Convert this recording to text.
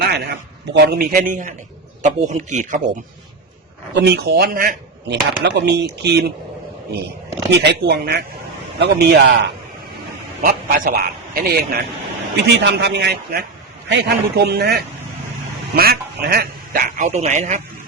ได้นะครับอุปกรณ์ก็มีแค่นี้ฮะนี่ตะปูคอนกรีตครับผม ก็มีค้อนนะฮะนี่ครับ แล้วก็มีคีม นี่มีไขควงนะ แล้วก็มี น็อตปลายสว่านแค่นี้เองนะวิธีทำทำยังไงนะให้ท่านผู้ชมนะฮะ mark นะฮะจะเอาตรงไหนนะครับ